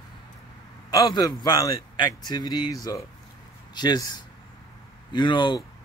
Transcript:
Other violent activities or just, you know,